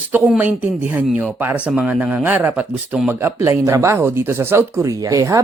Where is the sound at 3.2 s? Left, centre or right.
Right.